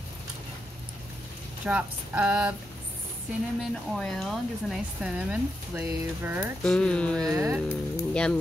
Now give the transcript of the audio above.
Drops of cinnamon oil gives a nice cinnamon flavor to it. Yummy.